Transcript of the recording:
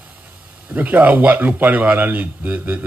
You can't look on him underneath the